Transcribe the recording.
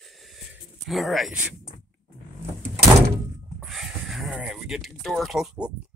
All right. All right, we get the door closed. Whoop.